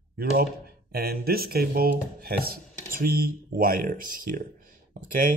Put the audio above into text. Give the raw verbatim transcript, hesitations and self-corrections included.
Europe, and this cable has three wires here. Okay.